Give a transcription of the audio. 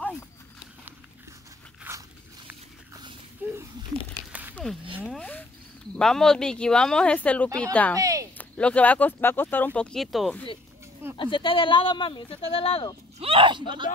Vamos, Vicky, vamos, Lupita. Lo que va a costar un poquito. Sí. Hacete de lado, mami, hacete de lado.